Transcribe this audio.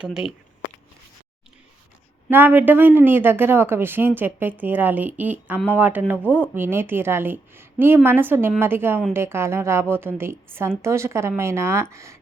నా బిడ్డవైన నీ దగ్గర ఒక విషయం చెప్పే తీరాలి. ఈ అమ్మవాట నువ్వు వినే తీరాలి. నీ మనసు నెమ్మదిగా ఉండే కాలం రాబోతుంది. సంతోషకరమైన.